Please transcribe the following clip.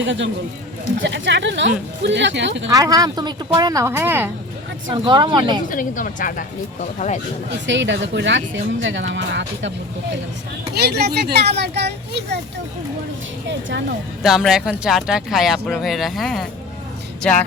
আর হ্যাঁ, তুমি একটু পরে নাও, হ্যাঁ, গরম অনেক। কিন্তু আমার চাটা লিখ ফালাই দিও না। সেইটা যে কই রাখছে এমন জায়গা আমার হাতি কাপড় করতে গেল। এই গ্লাসেরটা আমার, কারণ এই গ্লাসটা খুব বড়। জানো। তো আমরা এখন চাটা খাই আপুরা ভাইরা, হ্যাঁ, চা।